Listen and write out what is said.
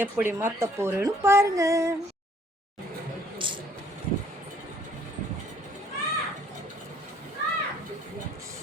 எப்படி மாற்ற போகிறேன்னு பாருங்க.